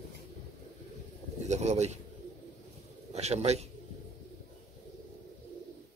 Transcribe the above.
ये देखो भाई, आशम भाई।